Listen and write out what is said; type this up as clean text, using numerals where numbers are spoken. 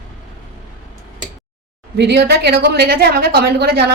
ভিডিওটা কিরকম লেগেছে আমাকে কমেন্ট করে জানাও।